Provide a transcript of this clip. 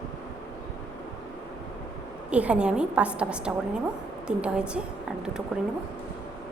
এখানে আমি পাঁচটা পাঁচটা করে নেব, তিনটা হয়েছে আর দুটো করে নেব।